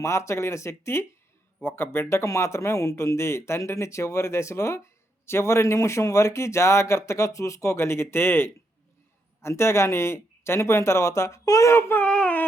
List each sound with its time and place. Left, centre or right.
0.0 s speech: left
11.7 s speech: left
12.0 s baby cry: centre